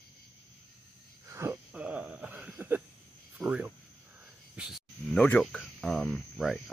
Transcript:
For real. This is no joke. Right.